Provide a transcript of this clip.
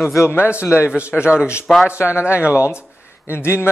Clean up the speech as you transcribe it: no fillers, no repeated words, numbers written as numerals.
Hoeveel mensenlevens er zouden gespaard zijn aan Engeland, indien.